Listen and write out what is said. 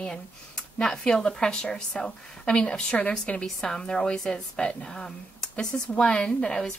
And not feel the pressure. So, I mean, I'm sure there's going to be some, there always is, but this is one that I was